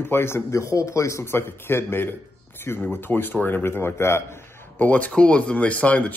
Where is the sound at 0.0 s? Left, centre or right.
Left.